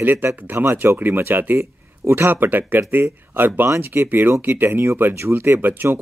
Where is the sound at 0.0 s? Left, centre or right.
Right.